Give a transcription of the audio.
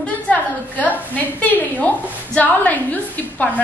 முடிஞ்ச அளவுக்கு நெத்திலையும் ஜா லைன்லையும் ஸ்கிப் பண்ணணும்.